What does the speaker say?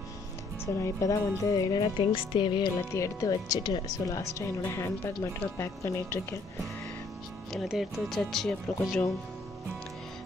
So நான் இப்போ தான் வந்து என்னென்ன திங்ஸ் தேவையோ எல்லாத்தையும் எடுத்து வச்சுட்டேன். ஸோ லாஸ்ட்டாக என்னோடய ஹேண்ட்பேக் மட்டும் நான் பேக் பண்ணிகிட்ருக்கேன். எல்லாத்தையும் எடுத்து வச்சாச்சு. அப்புறம் கொஞ்சம்.